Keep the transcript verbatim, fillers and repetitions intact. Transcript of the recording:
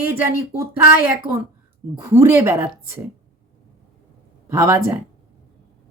জানি কোথায় এখন ঘুরে বেড়াচ্ছে, ভাবা যায়?